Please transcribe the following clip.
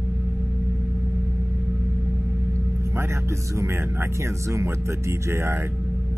You might have to zoom in. I can't zoom with the DJI.